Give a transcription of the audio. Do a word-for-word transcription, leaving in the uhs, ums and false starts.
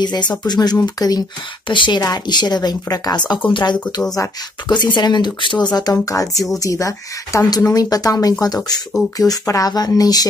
Só pus mesmo um bocadinho para cheirar e cheira bem por acaso, ao contrário do que eu estou a usar, porque eu sinceramente o que estou a usar está um bocado desiludida, tanto não limpa tão bem quanto o que eu esperava, nem cheira.